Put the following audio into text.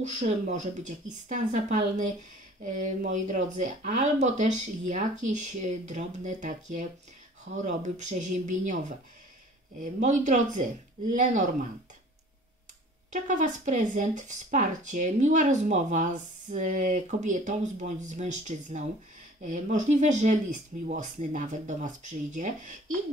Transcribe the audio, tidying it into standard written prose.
Uszy, może być jakiś stan zapalny, moi drodzy, albo też jakieś drobne takie choroby przeziębieniowe. Moi drodzy, Lenormand. Czeka Was prezent, wsparcie, miła rozmowa z kobietą bądź z mężczyzną. Możliwe, że list miłosny nawet do Was przyjdzie i